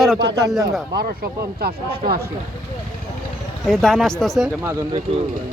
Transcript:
হচ্ছে তালডাঙ্গা। 1250 88। এই ধান আসতেছে।